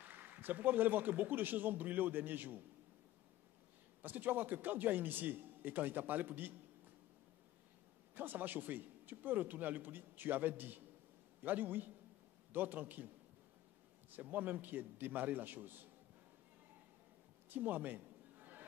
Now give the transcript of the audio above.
C'est pourquoi vous allez voir que beaucoup de choses vont brûler au dernier jour. Parce que tu vas voir que quand Dieu a initié et quand il t'a parlé pour dire, quand ça va chauffer, tu peux retourner à lui pour dire, tu avais dit. Il va dire oui, dors tranquille. C'est moi-même qui ai démarré la chose. Dis-moi amen.